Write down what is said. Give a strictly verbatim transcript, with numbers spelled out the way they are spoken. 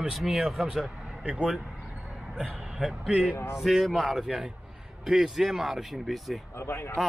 خمسمية وخمسة يقول P C ما اعرف يعني P C ما اعرف شنو P C. أربعين. ها.